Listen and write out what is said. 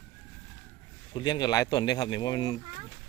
ทุเรียนก็หลายต้นเด้ครับนี่ว่ามัน